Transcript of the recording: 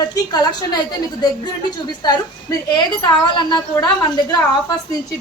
ప్రతి కలెక్షన్ అయితే మీకు దగ్గరుండి చూపిస్తారు. మీరు ఏది కావాలన్నా కూడా మన దగ్గర ఆఫర్స్ నుంచి.